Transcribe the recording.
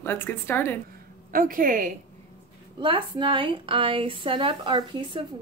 Let's get started. Okay, last night I set up our piece of